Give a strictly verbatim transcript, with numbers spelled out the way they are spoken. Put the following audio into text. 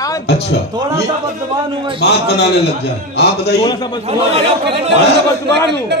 अच्छा, थोड़ा सा बदज़ुबान हूँ मैं। बात बनाने लग जाए। आप बताइए। थोड़ा सा बदज़ुबान हूँ।